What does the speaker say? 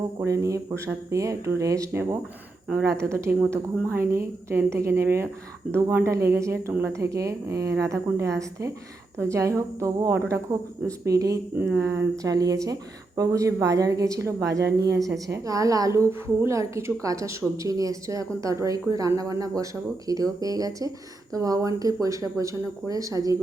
করে নিয়ে প্রসাদ পেয়ে একটু রেস্ট নেব। রাতে তো ঠিক মতো ঘুম হয়নি, ট্রেন থেকে নেমে 2 ঘন্টা লেগেছে টুংলা থেকে রাধাকুণ্ডে আসতে। তো যাই হোক, তবুও অটোটা খুব স্পিডেই চালিয়েছে। প্রভুজি বাজার গেছিলো, বাজার নিয়ে এসেছে, চাল, আলু, ফুল আর কিছু কাঁচা সবজি নিয়ে এসেছে। এখন তাড়াতাড়ি করে রান্না বান্না বসাবো, খিদেও পেয়ে গেছে। তো ভগবানকে পরিষ্কার পরিচ্ছন্ন করে সাজিয়ে।